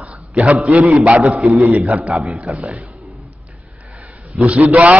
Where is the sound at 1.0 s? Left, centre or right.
Right.